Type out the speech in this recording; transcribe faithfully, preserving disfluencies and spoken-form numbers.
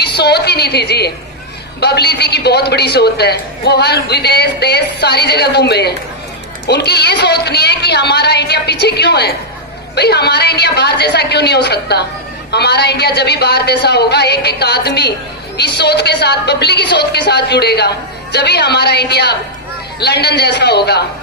सोच ही नहीं थी जी। बबली जी की बहुत बड़ी सोच है, वो हर विदेश देश सारी जगह घूमे हैं। उनकी ये सोच नहीं है कि हमारा इंडिया पीछे क्यों है, भाई हमारा इंडिया बाहर जैसा क्यों नहीं हो सकता। हमारा इंडिया जब भी बाहर जैसा होगा, एक एक आदमी इस सोच के साथ, बबली की सोच के साथ जुड़ेगा, जब भी हमारा इंडिया लंदन जैसा होगा।